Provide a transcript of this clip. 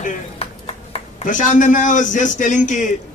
Prashant Anna was just telling ki.